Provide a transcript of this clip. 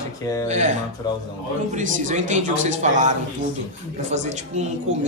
Que é naturalzão. Não precisa, eu entendi o que vocês falaram, tudo. Pra fazer tipo um começo.